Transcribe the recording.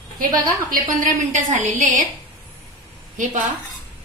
हे बघा, आपले 15 मिनिटं झालेले आहेत. हे पहा.